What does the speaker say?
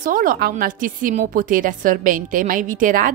Solo ha un altissimo potere assorbente, ma eviterà